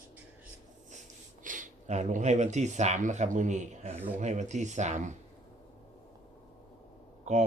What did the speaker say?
ลงให้วันที่ 3 นะครับ มื้อนี้ลงให้วันที่ 3 ก.